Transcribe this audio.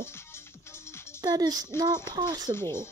That is not possible.